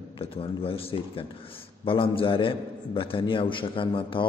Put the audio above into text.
دەتوانن دواتر سەیر بکەن. بەڵام جارێ بە تەنیا وشەکانمان تەواو.